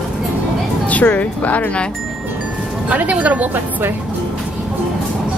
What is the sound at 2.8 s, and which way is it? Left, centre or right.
Speech, right.